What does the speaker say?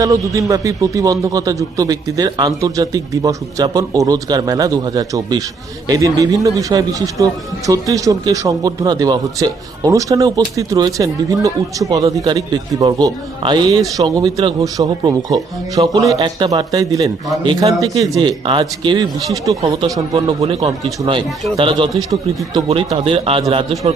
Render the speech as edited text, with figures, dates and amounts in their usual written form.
গেল দুদিনব্যাপী প্রতিবন্ধকতাযুক্ত ব্যক্তিদের আন্তর্জাতিক দিবস উদযাপন ও রোজগার মেলা 2024। এদিন বিভিন্ন বিষয়ে বিশিষ্ট 36 জনকে সংবর্ধনা দেওয়া হচ্ছে। অনুষ্ঠানে উপস্থিত রয়েছেন বিভিন্ন উচ্চ পদাধিকারিক ব্যক্তিবর্গ, আইএএস সংঘমিত্রা ঘোষ সহ প্রমুখ। সকলে একটা বার্তাই দিলেন এখান থেকে যে আজ কেউই বিশিষ্ট ক্ষমতা সম্পন্ন বলে কম কিছু নয়, তারা যথেষ্ট কৃতিত্ব বলেই তাদের আজ রাজ্য সরকার।